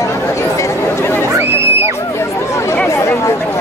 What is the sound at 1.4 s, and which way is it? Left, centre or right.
Music, right.